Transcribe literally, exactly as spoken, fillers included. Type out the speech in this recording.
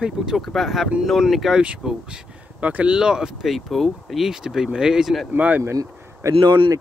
People talk about having non-negotiables. Like a lot of people, it used to be me, it isn't at the moment, a non-negotiable.